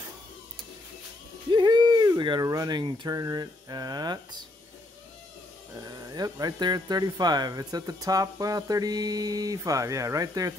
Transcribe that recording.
Yoo-hoo! We got a running Turner at, yep, right there at 35. It's at the top, well, 35, yeah, right there at the